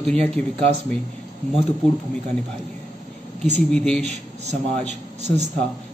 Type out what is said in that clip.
दुनिया के विकास में महत्वपूर्ण भूमिका निभाई है। किसी भी देश, समाज, संस्था।